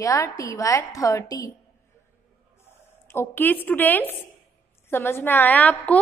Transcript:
30. Okay students, समझ में आया आपको?